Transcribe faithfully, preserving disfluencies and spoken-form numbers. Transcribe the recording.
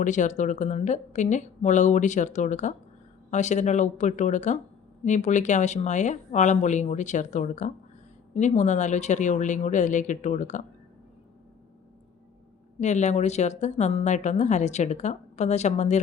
കൂടി ചേർത്ത് കൊടുക്കുന്നുണ്ട്. പിന്നെ മുളക് പൊടി ചേർത്ത് കൊടുക്കാം. ആവശ്യത്തിനുള്ള ഉപ്പ് ഇട്ട് കൊടുക്കാം. ഇനി പുളിക്ക് ആവശ്യമായ വാളം പുളിയും കൂടി ചേർത്ത് കൊടുക്കാം. ഇനി മൂന്നോ നാലോ ചെറിയ ഉള്ളിയും കൂടി അതിലേക്ക് ഇട്ട് കൊടുക്കാം. ഇനി എല്ലാം കൂടി ചേർത്ത് നന്നായിട്ടൊന്ന് അരച്ചെടുക്കാം. അപ്പോൾ അതാ ചമ്മന്തി.